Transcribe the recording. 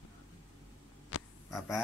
Bye bye.